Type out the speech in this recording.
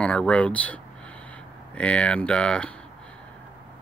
On our roads, and